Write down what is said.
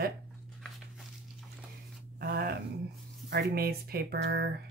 Artymaze paper.